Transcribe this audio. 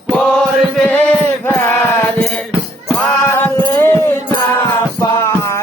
পড়বে ফেরে পারলে না।